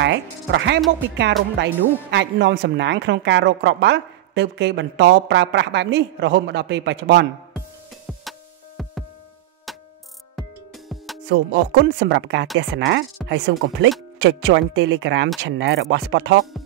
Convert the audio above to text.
ប្រហែលមកពីការរុំដៃនោះអាចនាំសំណាងក្នុងការរកគ្រាប់បាល់ទើបគេបន្តប្រើប្រាស់បែបនេះរហូតមកដល់ពេលបច្ចុប្បន្ន។ សូមអរគុណសម្រាប់ការទស្សនាហើយសូមកុំភ្លេចចុច Join Telegram Channel របស់ Sport Talk។